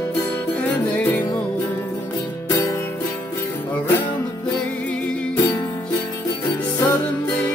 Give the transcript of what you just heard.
And they move around the page. Suddenly.